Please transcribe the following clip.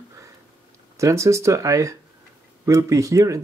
Transistor I will be here in